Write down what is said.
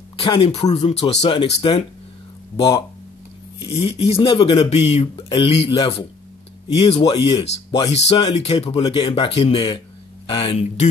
Can improve him to a certain extent, but he's never going to be elite level. He is what he is, but he's certainly capable of getting back in there and do.